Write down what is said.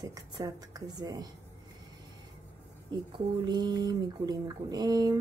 קצת כזה עיגולים, עיגולים, עיגולים.